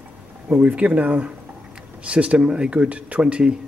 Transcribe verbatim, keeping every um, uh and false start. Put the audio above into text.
Well, we've given our system a good twenty.